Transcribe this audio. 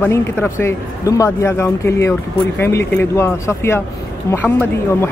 बनीन की तरफ से दुम्बा दिया गया उनके लिए और उनकी पूरी फैमिली के लिए दुआ। सफ़िया मोहम्मदी और।